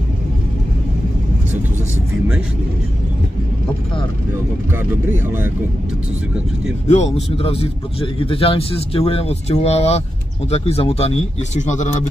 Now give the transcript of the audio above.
Co tu zase vymýšlíš? Hopcar. Jo, Hopcar dobrý, ale jako to, co jsi říkal předtím. Jo, musím teda vzít, protože i teď já nevím, jestli se stěhuje nebo odstěhovává, on to je takový zamotaný, jestli už má teda.